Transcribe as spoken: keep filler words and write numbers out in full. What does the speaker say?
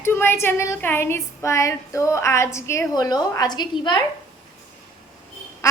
To my channel Kahini Payel. তো আজকে হলো, আজকে কি বার?